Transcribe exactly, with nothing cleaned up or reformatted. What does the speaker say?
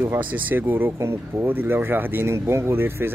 O Vacir segurou como pôde. Léo Jardine, um bom goleiro, fez.